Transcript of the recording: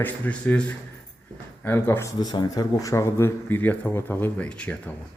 Yerləşdirirsiniz. Əl qapısıdır, sanitar qovşağıdır, bir yataq otağı və iki yataq otağı.